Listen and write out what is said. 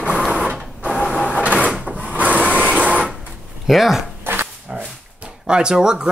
Yeah. All right. All right, so we're